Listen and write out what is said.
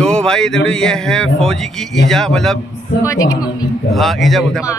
तो भाई देखो ये है फौजी की ईजा, मतलब फौजी की मम्मी। हाँ ईजा बोलते हैं।